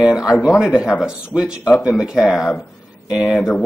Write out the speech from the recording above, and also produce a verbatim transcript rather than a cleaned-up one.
And I wanted to have a switch up in the cab, and there